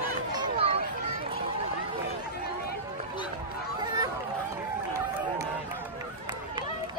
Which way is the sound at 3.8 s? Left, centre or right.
Centre.